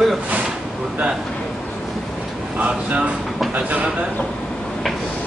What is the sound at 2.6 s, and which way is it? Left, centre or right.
Speech, right.